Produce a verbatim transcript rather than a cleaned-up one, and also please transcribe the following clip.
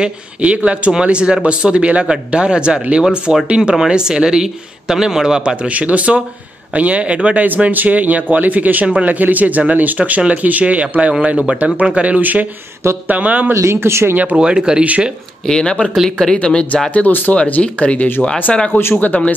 એક લાખ ચુમ્માલીસ હજાર બસોથી બે લાખ અઢાર હજાર લેવલ ફોર્ટીન પ્રમાણે સેલરી તમને મળવા પાત્ર છે. દોસ્તો, અહીંયા એડવર્ટાઇઝમેન્ટ છે, અહીંયા ક્વોલિફિકેશન પણ લખેલી છે, જનરલ ઇન્સ્ટ્રક્શન લખી છે, એપ્લાય ઓનલાઈનનું બટન પણ કરેલું છે. તો તમામ લિંક છે અહીંયા પ્રોવાઈડ કરી છે, એના પર ક્લિક કરી તમે જાતે દોસ્તો અરજી કરી દેજો. આશા રાખું છું કે તમને.